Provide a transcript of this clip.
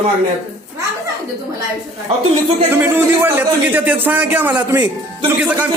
मागण्यात. आम्ही सांगितलं तुम्हाला आयुष्य अहो, तुम्ही चुक्या तुम्ही नोंदी वाढल्या चुकीच्या, ते सांगा की आम्हाला. तुम्ही चुकीचं काम.